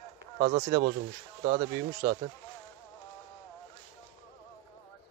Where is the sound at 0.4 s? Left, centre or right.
Right.